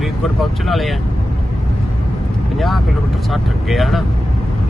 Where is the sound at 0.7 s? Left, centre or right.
Centre.